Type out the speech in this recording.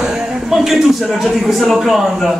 Ma anche tu sei alloggiato in questa locanda?